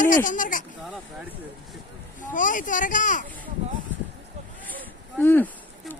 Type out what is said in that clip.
తొందరగా పోయి త్వరగా.